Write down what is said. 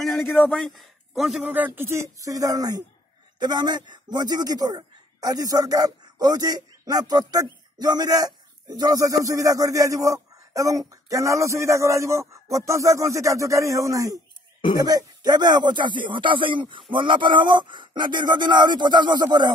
ପାଣି ଆଣିକି ଦେବା ପାଇଁ କୌଣସି ପ୍ରକାର କିଛି ସୁବିଧା ନାହିଁ। ତେବେ ଆମେ ବଞ୍ଚିବୁ କି ପ୍ରକାର? ଆଜି ସରକାର କହୁଛି ନା ପ୍ରତ୍ୟେକ ଜମିରେ ଜଳସେଚନ ସୁବିଧା କରିଦିଆଯିବ ଏବଂ କେନାଲର ସୁବିଧା କରାଯିବ। ବର୍ତ୍ତମାନ ସୁଦ୍ଧା କୌଣସି କାର୍ଯ୍ୟକାରୀ ହେଉନାହିଁ। ତେବେ କେବେ ହେବ? ଚାଷୀ ହତାଶ ହେଇ ମରିଲା ପରେ ହେବ ନା ଦୀର୍ଘ ଦିନ ଆହୁରି 50 ବର୍ଷ ପରେ ହେବ?